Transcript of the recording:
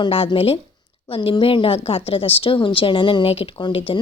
ಆದಮೇಲೆ ಒಂದು ನಿಂಬೆಹಣ್ಣು ಗಾತ್ರದಷ್ಟು ಹುಣಸೆಹಣ್ಣನ್ನು ನೆನೆಯಕ್ಕೆ ಇಟ್ಕೊಂಡಿದ್ದನ್ನು.